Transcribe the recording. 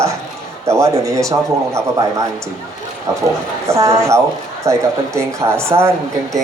แต่ว่าเดี๋ยวนี้จะชอบพวกรองเท้าผ้าใบมากจริงๆครับผมกับ ใช่ รองเท้าใส่กับกางเกงขาสั้นกางเกง